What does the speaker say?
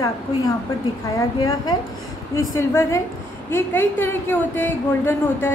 आपको यहाँ पर दिखाया गया है। ये सिल्वर है, ये कई तरह के होते हैं, गोल्डन होता है।